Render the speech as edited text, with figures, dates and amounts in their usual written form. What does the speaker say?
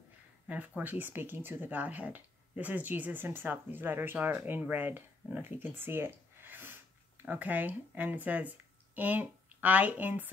And of course, he's speaking to the Godhead. This is Jesus himself. These letters are in red. I don't know if you can see it. Okay, and it says, I.